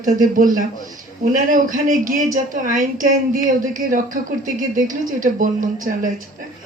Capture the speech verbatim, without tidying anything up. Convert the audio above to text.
তাদের বললাম, ওনারা ওখানে গিয়ে যত আইন টাইন দিয়ে ওদেরকে রক্ষা করতে গিয়ে দেখলো যে ওটা বন মন্ত্রণালয় ছাড়া।